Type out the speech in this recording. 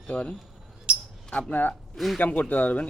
পারেন, আপনারা ইনকাম করতে পারবেন।